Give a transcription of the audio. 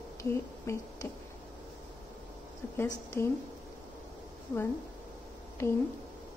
T by 10. So plus 10, 1, 10.